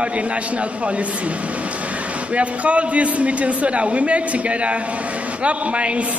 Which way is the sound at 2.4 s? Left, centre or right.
Right.